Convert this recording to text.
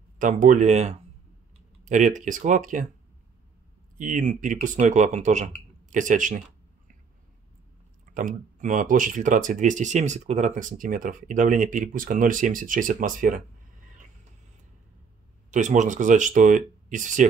Там более редкие складки. И перепускной клапан тоже косячный. Там площадь фильтрации 270 квадратных сантиметров и давление перепуска 0,76 атмосферы. То есть можно сказать, что из всех